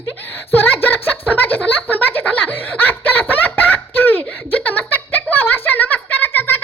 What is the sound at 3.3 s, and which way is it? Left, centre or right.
Giggle, left.